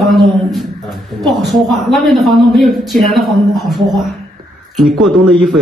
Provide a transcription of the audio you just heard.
房东不好说话，那边的房东没有济南的房东好说话。你过冬的衣服。